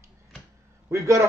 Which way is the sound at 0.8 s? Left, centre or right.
Right.